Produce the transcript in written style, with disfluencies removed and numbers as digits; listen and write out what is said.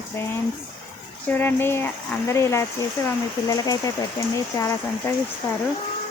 Friends. చూడండి, అందరూ ఇలా చేసి మీ పిల్లలకైతే పెట్టండి, చాలా సంతోషిస్తారు.